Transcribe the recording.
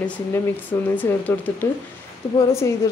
മയോണൈസിന്റെ mix ഒന്ന് ചേർത്ത് കൊടുത്തിട്ട് ഇതുപോലെ ചെയ്ത്.